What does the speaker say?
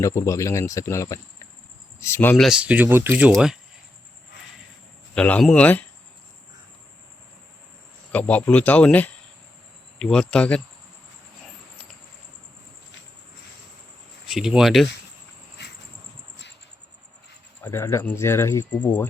Purba bilangan 168. 1977 eh. Dah lama eh. Kat 40 tahun eh. Diwartakan. Sini pun ada. Ada adab menziarahi kubur eh.